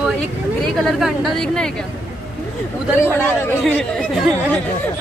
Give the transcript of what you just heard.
एक grey colour का अंडा देखना है क्या? उधर खड़ा है.